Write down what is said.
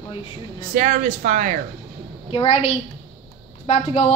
Why are you shooting at? Stay out of his fire. Get ready. It's about to go